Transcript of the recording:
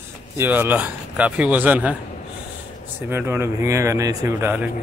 ये वाला काफ़ी वज़न है, सीमेंट वेमेंट भीगेगा नहीं, इसी को डालेंगे।